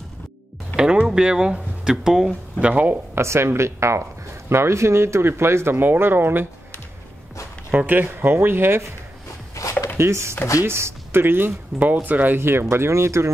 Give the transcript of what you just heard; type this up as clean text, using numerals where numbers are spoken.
And we'll be able to pull the whole assembly out. Now if you need to replace the motor only, okay, all we have is these three bolts right here, but you need to